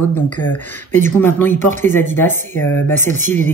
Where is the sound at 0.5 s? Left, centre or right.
Centre.